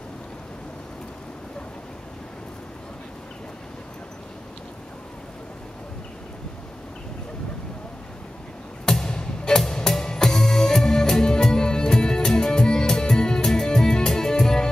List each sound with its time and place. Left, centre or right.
9.1 s music: centre